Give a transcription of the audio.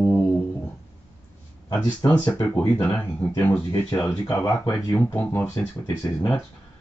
A distância percorrida, né, em termos de retirada de cavaco, é de 1,956 metros.